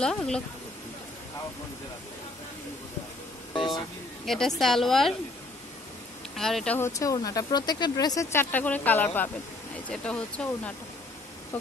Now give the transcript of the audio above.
এগুলো এটা সালোয়ার আর এটা হচ্ছে ওড়নাটা। প্রত্যেকটা ড্রেসের চারটা করে কালার পাবেন। এই যে এটা হচ্ছে ওড়নাটা।